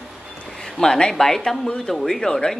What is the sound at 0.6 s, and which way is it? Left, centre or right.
Speech, centre.